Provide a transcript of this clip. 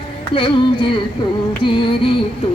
നെഞ്ചിൽ പുഞ്ചിരി.